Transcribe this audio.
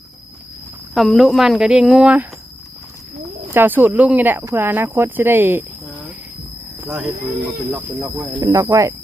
ทำนุมันก็เลี้ยงงัว เจ้าสูตรลุงนี่แหละเพื่ออนาคตจะได้ เราเฮ็ดปืนมาเป็นล็อกเป็นล็อกไว้ เป็นดอกไว้